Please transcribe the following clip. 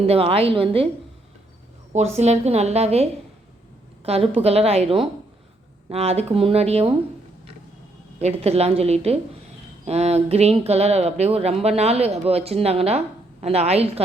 இந்த ஆயில் வந்து ஒரு சிலருக்கு நல்லாவே கருப்பு கலர் ஆயிரும். நான் அதுக்கு முன்னாடியேவும் எடுத்துடலான்னு சொல்லிட்டு க்ரீன் கலர் அப்படியே ரொம்ப நாள் அப்போ வச்சுருந்தாங்கன்னா அந்த ஆயில்.